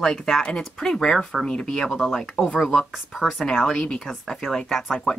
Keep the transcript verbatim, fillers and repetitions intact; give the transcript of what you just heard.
Like that. And it's pretty rare for me to be able to like overlook personality because I feel like that's like what